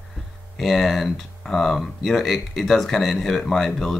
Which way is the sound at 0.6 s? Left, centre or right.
Centre.